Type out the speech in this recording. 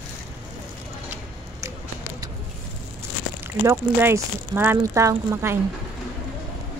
Look guys, maraming taong kumakain.